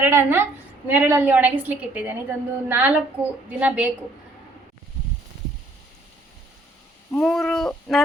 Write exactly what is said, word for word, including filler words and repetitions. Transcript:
ಎರಡನ್ನು ನೆರಳಲ್ಲಿ ಒಣಗಿಸ್ಲಿಕ್ಕೆ ಇಟ್ಟಿದ್ದೇನೆ. ಇದೊಂದು ನಾಲ್ಕು ದಿನ ಬೇಕು. ಮೂರು.